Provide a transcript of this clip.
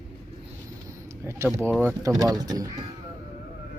একটা বড় একটা বালতি।